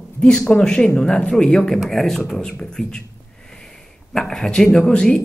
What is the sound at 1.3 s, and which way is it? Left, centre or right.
Speech, centre.